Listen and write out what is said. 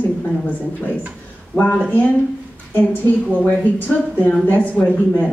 Plan was in place. While in Antigua, where he took them, that's where he met